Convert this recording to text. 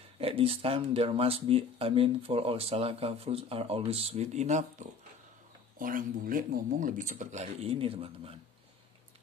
At this time there must be, I mean, for all salaka fruits are always sweet enough tuh. Orang bule ngomong lebih cepat lari ini, teman-teman.